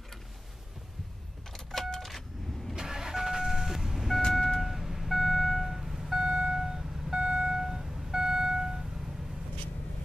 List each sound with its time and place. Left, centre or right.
1.5 s vehicle: centre
2.7 s vehicle: centre
7.2 s beep: right
7.5 s a sound: centre